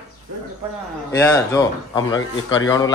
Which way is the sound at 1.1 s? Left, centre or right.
Centre.